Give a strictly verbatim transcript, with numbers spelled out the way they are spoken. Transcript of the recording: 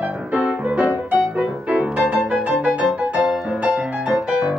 (no speech)